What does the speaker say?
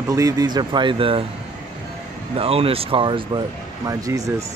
I believe these are probably the owner's cars, but my Jesus.